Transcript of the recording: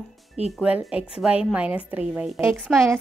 Equal xy minus 3y. X minus.